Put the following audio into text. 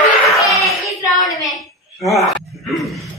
इस राउंड में।